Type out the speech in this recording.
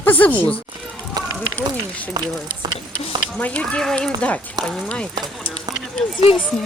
По завозу. Вы поняли, что делается? Мое дело им дать, понимаете? Звісно.